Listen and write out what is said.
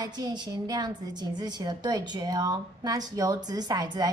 来进行量子井字棋的对决哦。那由掷骰子来。